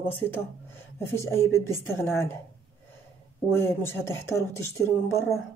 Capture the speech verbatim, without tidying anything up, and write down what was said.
بسيطة، مفيش اي بيت بيستغنى عنها، ومش هتحتاروا تشتروا من بره.